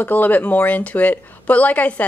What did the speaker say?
Look a little bit more into it. But like I said,